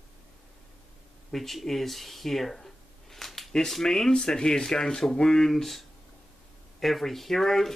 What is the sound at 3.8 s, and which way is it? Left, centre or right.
Speech, centre.